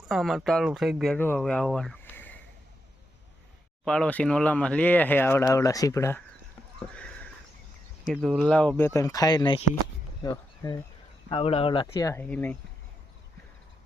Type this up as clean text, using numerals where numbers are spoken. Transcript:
આમાં ચાલુ થઈ ગયા જો હવે આવવાનું. પાડોશીનો ઓલામાં લે હે આવડા આવડા સીપડા. કીધું લાવો બે ત્રણ ખાઈ નાખી. જો આવડા આવડા થયા હે નહીં.